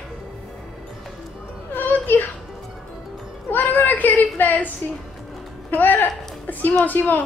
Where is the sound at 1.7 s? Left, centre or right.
Left.